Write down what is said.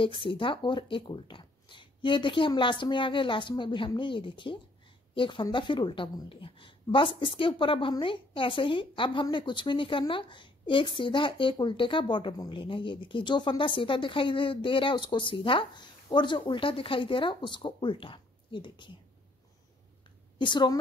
एक सीधा और एक उल्टा। ये देखिए हम लास्ट में आ गए। लास्ट में भी हमने ये देखिए एक फंदा फिर उल्टा बुन लिया। बस इसके ऊपर अब हमने ऐसे ही, अब हमने कुछ भी नहीं करना, एक सीधा एक उल्टे का बॉर्डर बुन लेना। ये देखिए जो फंदा सीधा दिखाई दे रहा है उसको सीधा और जो उल्टा दिखाई दे रहा है उसको उल्टा। ये देखिए इस रो में।